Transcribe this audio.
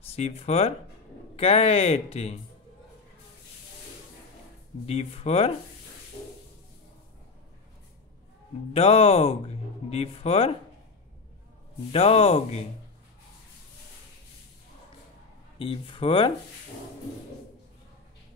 C for cat. D for dog. D for dog. E for